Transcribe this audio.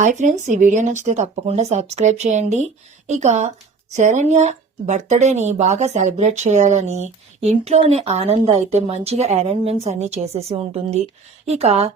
Hi friends, ఈ video నచ్చితే తప్పకుండా సబ్స్క్రైబ్ చేయండి. ఇక శరణ్య బర్త్డేని బాగా సెలబ్రేట్ చేయాలని ఇంట్లోనే ఆనంద అయితే మంచిగా అరేంజ్మెంట్స్ అన్ని చేసేసి ఉంటుంది. ఇక.